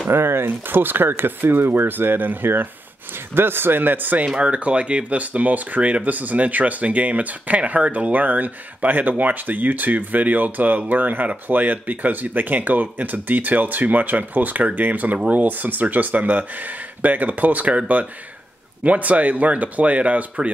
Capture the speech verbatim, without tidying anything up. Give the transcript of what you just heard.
Alright, Postcard Cthulhu, where's that in here? This, in that same article, I gave this the most creative. This is an interesting game. It's kind of hard to learn, but I had to watch the YouTube video to learn how to play it because they can't go into detail too much on postcard games and the rules since they're just on the back of the postcard. But once I learned to play it, I was pretty